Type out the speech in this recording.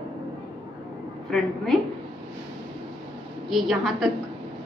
Front में ये यहाँ तक।